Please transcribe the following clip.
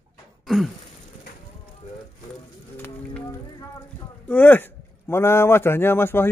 Wih, mana wajahnya Mas Wahyu?